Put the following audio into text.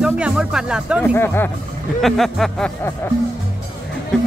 Mi amor platónico.